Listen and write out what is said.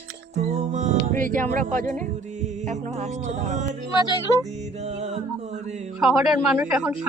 এই যে আমরা কজনে এখনো আসছে, দাঁড়াও। কি মাছ এগুলো? শহরের মানুষ এখন।